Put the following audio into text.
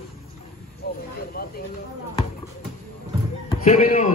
7 all.